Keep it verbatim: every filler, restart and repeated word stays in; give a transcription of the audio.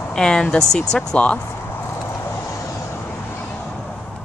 And the seats are cloth.